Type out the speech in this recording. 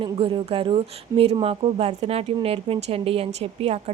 గురువుగారు మీరు మాకు భరతనాట్యం నేర్పించండి అని చెప్పి అక్కడ.